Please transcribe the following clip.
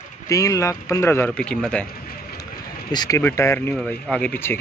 3,15,000 रुपये कीमत है। इसके भी टायर न्यू है भाई, आगे पीछे।